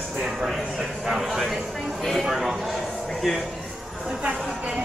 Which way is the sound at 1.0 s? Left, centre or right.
Centre.